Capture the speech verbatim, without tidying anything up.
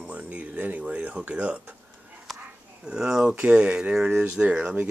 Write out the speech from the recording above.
I'm gonna need it anyway to hook it up. Okay, there it is there. Let me